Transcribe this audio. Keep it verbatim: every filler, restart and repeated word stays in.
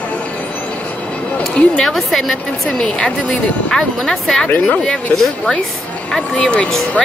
You never said nothing to me. I deleted. I when I said I, I deleted every trace, I deleted every trace.